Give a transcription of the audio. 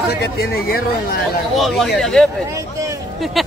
Que tiene hierro en la rodilla.